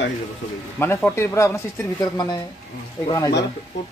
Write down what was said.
আহি যাব চব এইবিলাক। মানে 40ৰ পৰা আপোনাৰ 60ৰ ভিতৰত মানে এইখন আহি যাব।